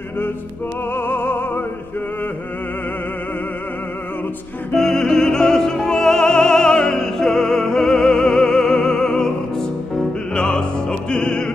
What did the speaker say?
Jedes weiche Herz, jedes weiche Herz, lass auch dir.